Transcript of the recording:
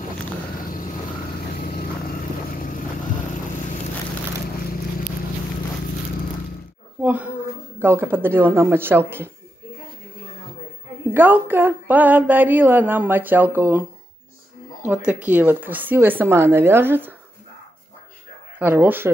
О, Галка подарила нам мочалки. Галка подарила нам мочалку. Вот такие вот красивые. Сама она вяжет. Хорошие.